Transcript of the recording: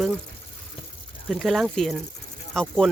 บิ่ง เพิ่นกำลังสิเอาก้น